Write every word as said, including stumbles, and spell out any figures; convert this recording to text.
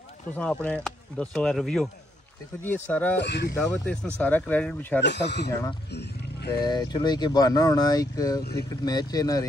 तुसां अपने दसो रिव्यू। देखो जी, ये सारा जी दावत है, इसमें सारा क्रेडिट बशारत साहब की जाना। ते चलो एक बहाना होना, एक क्रिकेट मैच है ना।